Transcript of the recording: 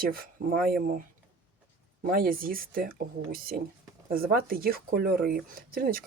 Має з'їсти гусінь. Назвати їх кольори. Сторіночка.